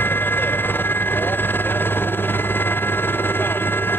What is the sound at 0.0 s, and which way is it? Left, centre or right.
Vehicle, left.